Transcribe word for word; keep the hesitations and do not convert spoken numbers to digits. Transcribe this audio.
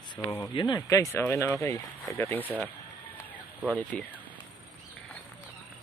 So, yun na guys, okay na okay pagdating sa quality.